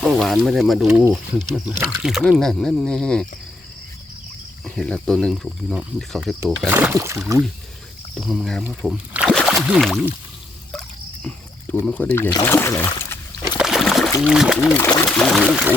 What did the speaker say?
เมื่อวานไม่ได้มาดู นั่นนั่นนั่นแน่ เห็นแล้วตัวหนึ่งผมพี่น้องเขาจะโตกันโอ้ย ตัวงามๆครับผม อื้อหือ ตัวไม่ค่อยได้ใหญ่มากเท่าไหร่ อู้อู้อู้อู้